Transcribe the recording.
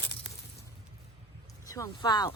ช่วงฟ้าว